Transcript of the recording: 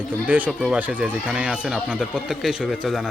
দেশ ও প্রবাসে যে যেখানেই আছেন আপনাদের প্রত্যেককেই শুভেচ্ছা জানাচ্ছি।